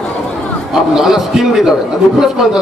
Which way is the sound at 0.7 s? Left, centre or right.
Centre.